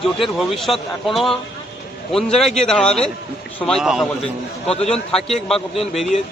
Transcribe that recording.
জোটের ভবিষ্যৎ এখনো কোন জায়গায় গিয়ে দাঁড়াবে সময় কথা বলবে, কতজন থাকে বা কতজন বেরিয়ে।